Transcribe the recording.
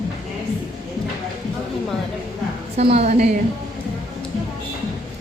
സമാധാനമായ.